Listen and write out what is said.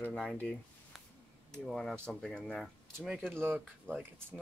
90. You want to have something in there to make it look like it's